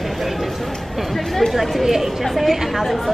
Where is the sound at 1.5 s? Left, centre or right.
Centre.